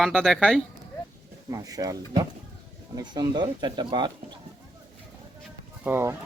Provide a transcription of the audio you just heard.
বানটা দেখাই, মাশাআল্লাহ অনেক সুন্দর চারটা বাট। তো।